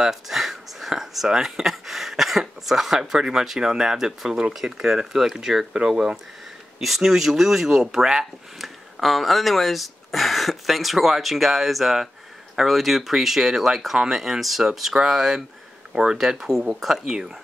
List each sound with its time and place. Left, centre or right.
0.0 s speech: centre
16.2 s speech: centre